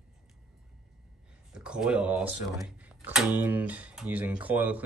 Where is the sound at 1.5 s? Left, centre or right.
Centre.